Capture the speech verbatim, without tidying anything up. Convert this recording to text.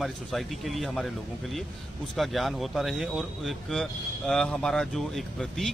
हमारी सोसाइटी के लिए, हमारे लोगों के लिए उसका ज्ञान होता रहे और एक आ, हमारा जो एक प्रतीक।